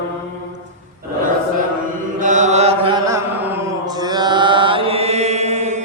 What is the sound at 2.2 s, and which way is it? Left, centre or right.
Mantra, centre.